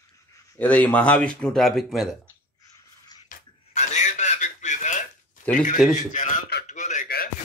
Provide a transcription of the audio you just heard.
ఏదో ఈ మహావిష్ణు టాపిక్ మీద. అదే టాపిక్ మీద తెలుసు తెలుసు. జనాలు తట్టుకోలేక.